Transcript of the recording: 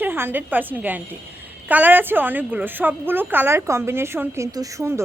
100% guarantee. Colour আছে অনেকগুলো, সবগুলো কালার কম্বিনেশন কিন্তু সুন্দর।